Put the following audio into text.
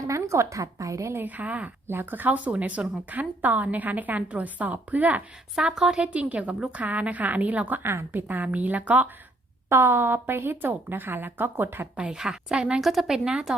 จากนั้นกดถัดไปได้เลยค่ะ แล้วก็เข้าสู่ในส่วนของขั้นตอนนะคะ ในการตรวจสอบเพื่อทราบข้อเท็จจริงเกี่ยวกับลูกค้านะคะ อันนี้เราก็อ่านไปตามนี้แล้วก็ ตอบไปให้จบนะคะ แล้วก็กดถัดไปค่ะ จากนั้นก็จะเป็นหน้าจอ